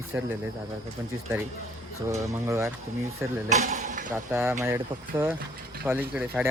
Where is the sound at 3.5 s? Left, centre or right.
Right.